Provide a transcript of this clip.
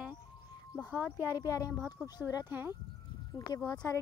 बहुत प्यारे प्यारे हैं, बहुत खूबसूरत हैं। इनके बहुत सारे।